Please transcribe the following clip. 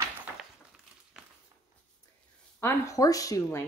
On horseshoe length.